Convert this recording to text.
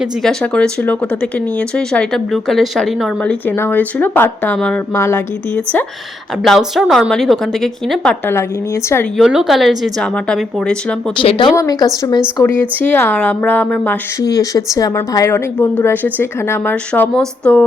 জিজ্ঞাসা করেছিল কোথা থেকে নিয়েছো এই শাড়িটা। Blue colour sari normally কেনা হয়েছিল, পাটটা আমার মা লাগিয়ে দিয়েছে, আর ব্লাউজটাও নর্মালি দোকান থেকে কিনে পাটটা লাগিয়ে নিয়েছে। আর ইয়েলো কালারের যে জামাটা আমি পরেছিলাম প্রথম, সেটাও আমি কাস্টমাইজ করিয়েছি। আর আমার মাসি এসেছে, আমার ভাইয়ের অনেক বন্ধুরা এসেছে। এখানে আমার সমস্ত